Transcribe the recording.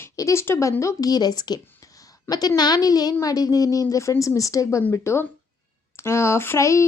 ಇದಿಷ್ಟು ಬಂದು ಗೀ ರೈಸ್ಗೆ. ಮತ್ತು ನಾನಿಲ್ಲಿ ಏನು ಮಾಡಿದ್ದೀನಿ ಅಂದರೆ ಫ್ರೆಂಡ್ಸ್, ಮಿಸ್ಟೇಕ್ ಬಂದುಬಿಟ್ಟು ಫ್ರೈ.